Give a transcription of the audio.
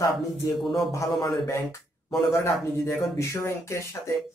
আপনি যে কোনো ভালো মানের ব্যাংক, মনে করেন আপনি যদি এখন বিশ্ব ব্যাংকের সাথে